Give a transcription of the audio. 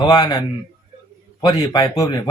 ราะว่านั่น พอดีไปปุ๊บเนี่ย